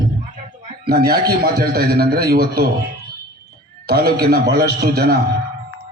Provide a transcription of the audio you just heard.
ನಾನು ಯಾಕೆ ಈ ಮಾತು ಹೇಳ್ತಾ ಇದ್ದೀನಿ ಅಂದರೆ, ಇವತ್ತು ತಾಲೂಕಿನ ಬಹಳಷ್ಟು ಜನ.